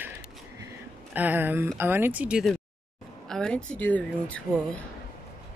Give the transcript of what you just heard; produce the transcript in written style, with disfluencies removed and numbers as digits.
I wanted to do the room tour.